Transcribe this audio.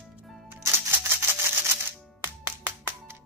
(no speech)